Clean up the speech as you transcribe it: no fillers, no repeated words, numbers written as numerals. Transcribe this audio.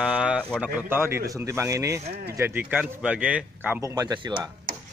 Wonokerto di Dusun Timang ini dijadikan sebagai Kampung Pancasila.